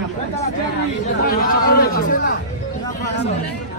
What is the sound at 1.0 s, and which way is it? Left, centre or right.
Speech, left.